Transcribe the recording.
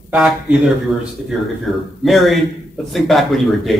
Back either if you're married, let's think back when you were dating.